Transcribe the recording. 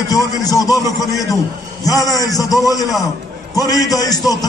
Je organizovao dobro koridu. Jana je zadovoljila, korida isto tako.